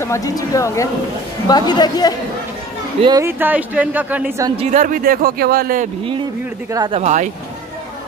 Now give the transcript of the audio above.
समझ ही चुके होंगे। बाकी देखिए यही था इस ट्रेन का कंडीशन, जिधर भी देखो केवल भीड़ ही भीड़ दिख रहा था भाई।